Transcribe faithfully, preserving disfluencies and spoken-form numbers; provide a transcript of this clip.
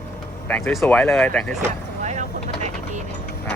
แต่งสวยๆเลยแต่งสวย สวยเอาคนมาแต่งอีกทีนึง ๆ